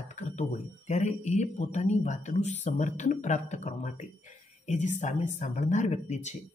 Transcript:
કરતો હોય ત્યારે એ પોતાની વાતનું સમર્થન પ્રાપ્ત કરવા માટે એ જે સામે સાંભળનાર વ્યક્તિ છે.